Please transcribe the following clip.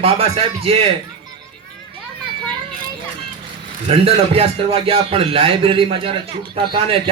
બાબા સાહેબ જે લંડન અભ્યાસ કરવા ગયા, પણ લાઇબ્રેરીમાં જ્યારે છૂટતા હતા ને.